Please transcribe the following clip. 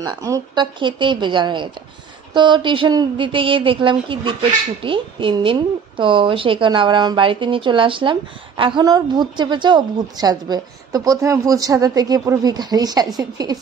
না, মুখটা খেতেই বেজার হয়ে গেছে। তো টিউশন দিতে গিয়ে দেখলাম কি দীপের ছুটি 3 দিন, তো সেই কারণে আবার আমার বাড়িতে নিয়ে চলে আসলাম। এখন ওর ভূত চেপেছে, ও ভূত সাজবে। তো প্রথমে ভূত সাজাতে গিয়ে পুরো ভিখারি সাজিয়ে দিয়েছে।